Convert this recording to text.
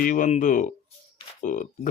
ಈ ಒಂದು.